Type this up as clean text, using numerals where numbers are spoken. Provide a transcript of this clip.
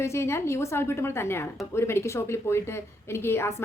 ചോദിച്ചു കഴിഞ്ഞാൽ ലിവോസാൽബ്യൂട്ടമോൾ തന്നെയാണ്. ഒരു മെഡിക്കൽ ഷോപ്പിൽ പോയിട്ട് എനിക്ക് ആസ്മ